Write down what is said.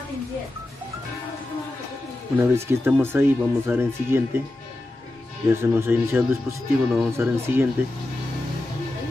Una vez que estamos ahí, vamos a dar en siguiente. Ya se nos ha iniciado el dispositivo, lo vamos a dar en siguiente.